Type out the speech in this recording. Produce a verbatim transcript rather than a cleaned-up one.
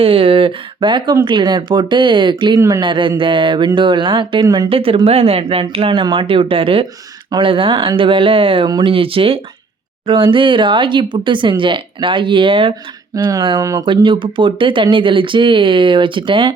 Vacuum cleaner போட்டு clean பண்ணார். அந்த விண்டோவெல்லாம் க்ளீன் பண்ணிட்டு திரும்ப அந்த நட்லானை மாட்டி விட்டார். அவ்வளோதான், அந்த வேலை முடிஞ்சிச்சு. அப்புறம் வந்து ராகி புட்டு செஞ்சேன். ராகியை கொஞ்சம் உப்பு போட்டு தண்ணி தெளித்து வச்சுட்டேன்.